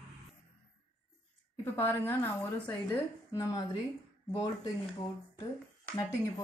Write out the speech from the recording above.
இப்போ பாருங்கள், நான் ஒரு சைடு இந்த மாதிரி போல்ட்டு இங்கே போட்டு நட்டு இங்கே.